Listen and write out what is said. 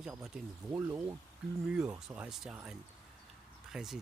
Aber den Volodymyr, so heißt ja ein Präsident.